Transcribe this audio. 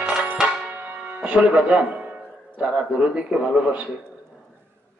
আসলে বাজান, যারা দরদিকে ভালোবাসে।